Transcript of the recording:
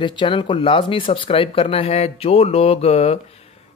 Channel को लाजमी subscribe करना है। जो लोग।